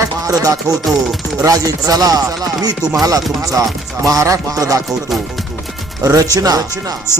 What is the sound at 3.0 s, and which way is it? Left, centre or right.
Music, right.